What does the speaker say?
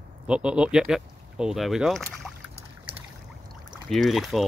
Look, look, look, yep, yep. Oh, there we go. Beautiful.